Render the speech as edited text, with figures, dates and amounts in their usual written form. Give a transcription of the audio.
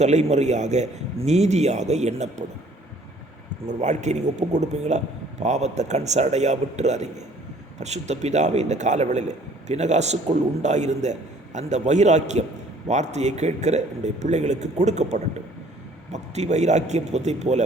தலைமுறையாக நீதியாக எண்ணப்படும். உங்கள் வாழ்க்கையை நீங்கள் ஒப்பு கொடுப்பீங்களா? பாவத்தை கண் சடையாக விட்டுறாதீங்க. பரிசுத்த பிதாவே, இந்த காலவேளையில் பினெகாசுக்குள் உண்டாயிருந்த அந்த வைராக்கியம் வார்த்தையை கேட்கிற உங்களுடைய பிள்ளைகளுக்கு கொடுக்கப்படட்டும். பக்தி வைராக்கியம் போல.